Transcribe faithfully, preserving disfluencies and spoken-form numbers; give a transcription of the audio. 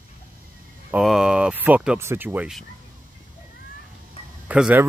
a fucked up situation. 'Cause every